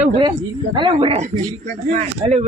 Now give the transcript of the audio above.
ઉભરે, અલે ઉભરે, અલે.